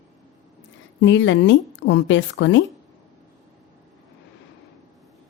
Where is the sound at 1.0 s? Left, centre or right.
Left.